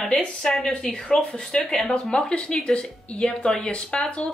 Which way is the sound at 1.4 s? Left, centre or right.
Centre.